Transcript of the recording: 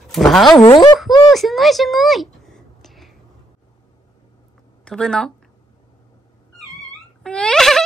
わお、おー、すごいすごい。飛ぶの？